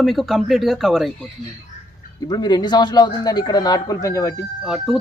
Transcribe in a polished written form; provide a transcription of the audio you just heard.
మీకు కంప్లీట్గా కవర్ అయిపోతుంది. ఇప్పుడు మీరు ఎన్ని సంవత్సరాలు అవుతుందండి ఇక్కడ నాటుకోళ్ళు పెంచబట్టి?